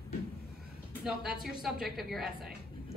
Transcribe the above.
No, that's your subject of your essay.